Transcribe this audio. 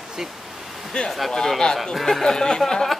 Sip. Satu dulu, satu. Lima.